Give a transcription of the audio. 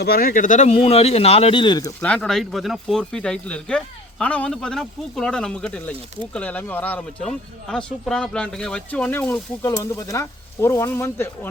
பாருங்க, கிட்டத்தட்ட 3 அடி 4 அடியில் இருக்குது. பிளான்ட்டோட ஹைட் பார்த்தீங்கன்னா 4 ஃபீட் ஹைட்டில் இருக்குது. ஆனால் வந்து பார்த்தீங்கன்னா பூக்களோட நம்மக்கிட்ட இல்லைங்க. பூக்கள் எல்லாமே வர ஆரம்பிச்சிடும். ஆனால் சூப்பரான பிளான்ட்டுங்க. வச்ச உடனே உங்களுக்கு பூக்கள் வந்து பார்த்தீங்கன்னா ஒரு 1 மந்த்.